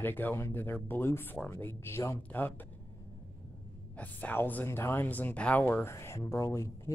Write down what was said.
To go into their blue form. They jumped up 1,000 times in power, and Broly, he